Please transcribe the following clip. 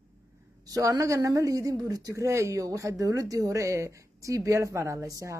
Soo annaga nama liidin buuri Tigree iyo waxa dowladdii hore ee TPLF baan alaysaha.